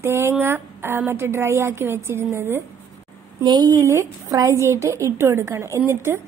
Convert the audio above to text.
തേങ്ങ മറ്റേ ഡ്രൈ ആക്കി വെച്ചിരുന്നത് നെയ്യിൽ ഫ്രൈ ചെയ്തിട്ട് ഇട്ട് കൊടുക്കണം. എന്നിട്ട്